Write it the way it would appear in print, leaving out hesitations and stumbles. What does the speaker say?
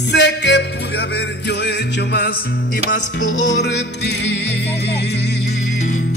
Sé que pude haber yo hecho más y más por ti.